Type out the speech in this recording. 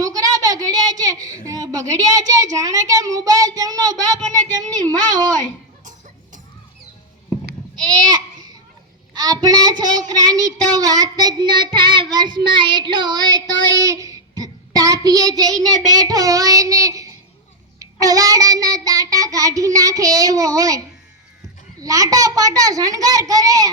છોકરા બગડ્યા છે, જાણે કે મોબાઈલ તેમનો બાપ અને તેમની માં હોય. એ આપણા છોકરાની તો વાત જ ન થાય. વર્ષમાં એટલો હોય તો એ તાપીએ જઈને બેઠો હોય ને અવાડાના દાટા કાઢી નાખે એવો હોય. લાટા પાટા શણગાર કરે.